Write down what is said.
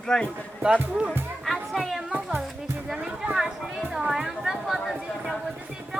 কাকু। আচ্ছা, এমন করো কিসের জন্য? একটু হাসলেই তো হয়। আমরা কত চেষ্টা করতেছি, একটু।